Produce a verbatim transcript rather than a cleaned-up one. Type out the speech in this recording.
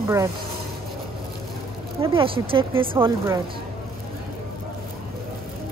Bread. Maybe I should take this whole bread.